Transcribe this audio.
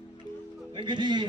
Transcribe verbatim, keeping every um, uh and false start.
እንግዲህ።